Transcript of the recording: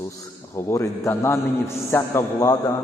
Ісус говорить: дана мені всяка влада.